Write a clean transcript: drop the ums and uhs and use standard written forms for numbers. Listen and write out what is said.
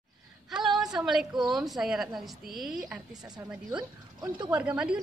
Halo, Assalamualaikum. Saya Ratna Listy, artis asal Madiun. Untuk warga Madiun.